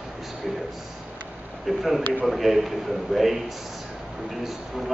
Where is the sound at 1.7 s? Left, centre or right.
Centre.